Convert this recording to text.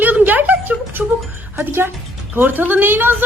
Gel gel çabuk çabuk. Hadi gel. Portalın neyini hazır?